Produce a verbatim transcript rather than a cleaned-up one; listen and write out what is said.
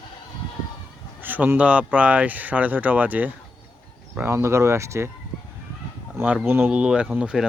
সন্ধ্যা প্রায় সাড়ে ছয়টা বাজে, প্রায় অন্ধকার হয়ে আসছে। আমার বোনগুলো এখনও ফেরে।